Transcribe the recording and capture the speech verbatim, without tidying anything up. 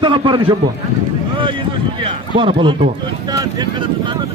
Parmishon bor. Bor polvon.